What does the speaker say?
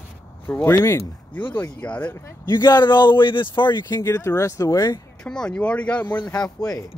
For what? What do you mean? You look like you got it. You got it all the way this far. You can't get it the rest of the way? Come on, you already got it more than halfway.